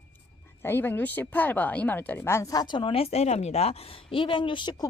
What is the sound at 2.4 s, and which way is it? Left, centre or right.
Speech, left.